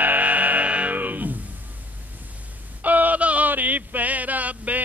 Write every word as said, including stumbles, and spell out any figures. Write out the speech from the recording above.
Odorifera.